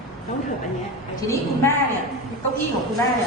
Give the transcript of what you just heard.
ต้องเถิบอันเนี้ย ทีนี้คุณแม่เนี่ยเก้าอี้ของคุณแม่เนี่ย